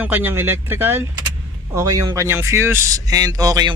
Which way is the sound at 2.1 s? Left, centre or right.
Centre.